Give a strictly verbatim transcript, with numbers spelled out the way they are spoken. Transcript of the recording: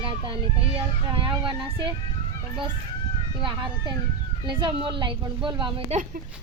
હતા અને તો એ આવવાના છે. તો બસ એવા સારું થઈને ને જો મોલ્લાઈ પણ બોલવા માંડ્યા.